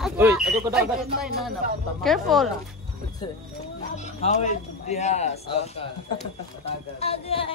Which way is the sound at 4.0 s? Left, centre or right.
Left.